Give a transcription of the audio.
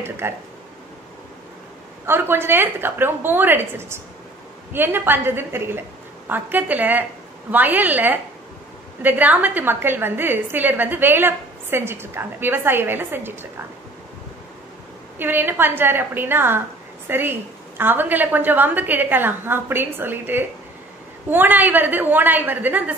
இருக்காரு. அவர் கொஞ்ச நேரத்துக்கு அப்புறம் போர் அடிச்சிருச்சு, என்ன பண்றதுன்னு தெரியல. பக்கத்துல வயல்ல இந்த கிராமத்து மக்கள் வந்து சிலர் வந்து வேலை செஞ்சிட்டு இருக்காங்க, விவசாய வேலை செஞ்சிட்டு இருக்காங்க. இவர் என்ன பண்றாரு அப்படின்னா, சரி அவங்கள கொஞ்சம் வம்பு கிழக்கலாம் அப்படின்னு சொல்லிட்டு ஓநாய் வருது ஓநாய் வருதுன்னு அந்த